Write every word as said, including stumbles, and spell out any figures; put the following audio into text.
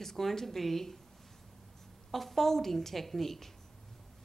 Is going to be a folding technique.